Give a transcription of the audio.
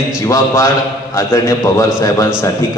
जीवापाड आदरणीय पवार साहेबांसाठी.